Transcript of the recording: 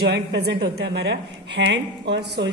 Joint present होता है हमारा हैंड और।